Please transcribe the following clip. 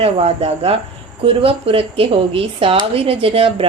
ವಾದಾಗ ಕುರುವಪುರಕ್ಕೆ ಹೋಗಿ 1000 ಜನ.